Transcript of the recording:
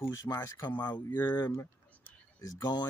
Smosh come out, you heard me? It's going.